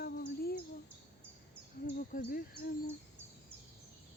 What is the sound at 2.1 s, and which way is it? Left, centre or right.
Female singing, left.